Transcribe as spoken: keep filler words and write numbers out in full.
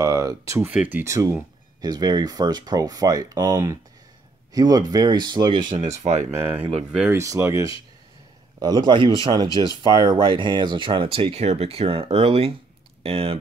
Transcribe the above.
Uh, two fifty-two, his very first pro fight. Um, he looked very sluggish in this fight, man. He looked very sluggish. Uh, looked like he was trying to just fire right hands and trying to take care of Bacurin early. And